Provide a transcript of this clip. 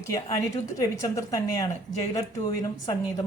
അനിരുദ്ധ് രവിചന്ദർ തന്നെയാണ് ജയിലർ 2വിനും സംഗീതം.